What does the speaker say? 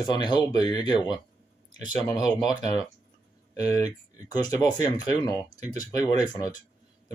Affären i Hörby igår. I samband med Hörby marknad. Kostade bara 5 kronor. Tänkte jag ska prova vad det är för något.